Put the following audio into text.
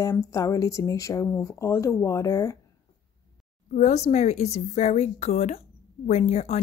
Them thoroughly to make sure I remove all the water. Rosemary is very good when you're on